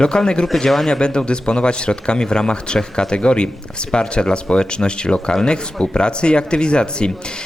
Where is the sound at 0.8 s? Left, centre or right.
Centre.